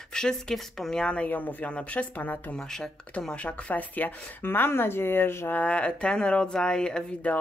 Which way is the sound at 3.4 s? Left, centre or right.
Left.